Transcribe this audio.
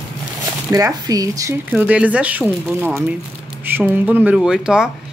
Grafite, que o deles é chumbo o nome. Chumbo número 8, ó.